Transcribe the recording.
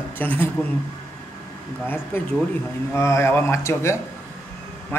যাচ্ছে না কোনো, গায়ে হাত পায়ে জোরই হয়নি। আবার মারছে ওকে।